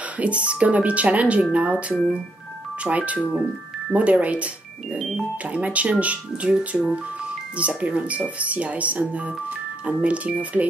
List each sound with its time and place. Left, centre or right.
0.2 s speech: right
4.9 s music: centre
5.5 s speech: right
7.5 s speech: right